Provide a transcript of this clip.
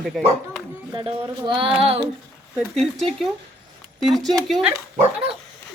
തിരിച്ചു വെക്കൂ, തിരിച്ചു വെക്കൂ.